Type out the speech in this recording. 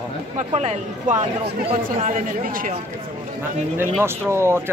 Ma qual è il quadro occupazionale nel VCO? Ma nel nostro